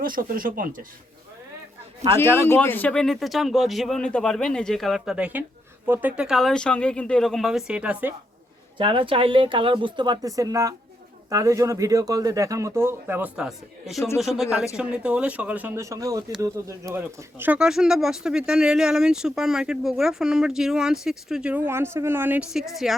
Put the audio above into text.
1750। আর যারা গজ হিসেবে নিতে চান, গজ হিসেবেও নিতে পারবেন। এই যে কালারটা দেখেন, প্রত্যেকটা কালারের সঙ্গে কিন্তু এরকমভাবে সেট আছে। যারা চাইলে কালার বুঝতে পারতেছেন না, তাদের জন্য ভিডিও কল দিয়ে দেখার মতো ব্যবস্থা আছে। এই সুন্দর সুন্দর কালেকশন নিতে হলে সকাল সন্ধ্যার সঙ্গে অতি দ্রুত যোগাযোগ করতে হবে। সকাল সন্ধ্যা বস্ত্রবিতান, railway Alamin super market, Bogura. Phone number 01620171863।